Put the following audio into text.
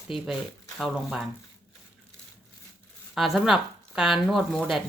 ที่ไปเข้าโรงพยาบาล สำหรับการนวดหมูแดด